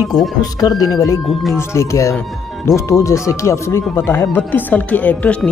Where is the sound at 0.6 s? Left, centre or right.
Left.